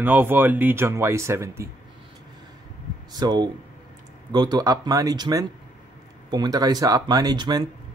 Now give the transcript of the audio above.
Lenovo Legion Y70. So, go to App Management. Pumunta kayo sa App Management.